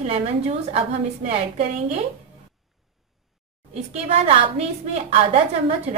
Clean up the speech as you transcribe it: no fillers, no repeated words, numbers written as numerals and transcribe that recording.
Lemon juice अब हम इसमें ऐड करेंगे। इसके बाद आपने इसमें आधा चम्मच।